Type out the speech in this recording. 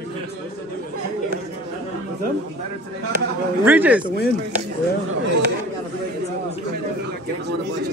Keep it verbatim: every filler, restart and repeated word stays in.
What's up? Regis! The win. Yeah.